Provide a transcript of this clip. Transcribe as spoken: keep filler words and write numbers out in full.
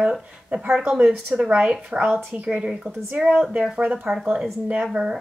The particle moves to the right for all t greater or equal to zero, therefore the particle is never